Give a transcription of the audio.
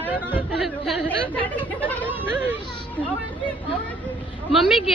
Mummy.